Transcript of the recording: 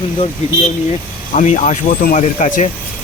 সুন্দর ভিডিও নিয়ে আমি আসবো তোমাদের কাছে।